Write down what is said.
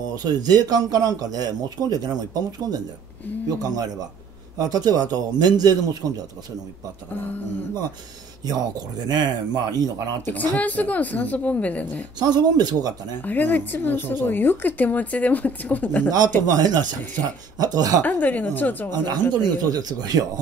そういう税関かなんかで持ち込んじゃいけないもんいっぱい持ち込んでんだよ。よく考えれば。例えばあと免税で持ち込んじゃうとかそういうのもいっぱいあったから。うん、まあいやーこれでね、まあいいのかなっていうのが一番すごいの酸素ボンベだよね。酸素ボンベすごかったね。あれが一番すごい。よく手持ちで持ち込んだな。あとまあ変な話さ、あとはアンドリューの蝶々もアンドリューの蝶々すごいよ。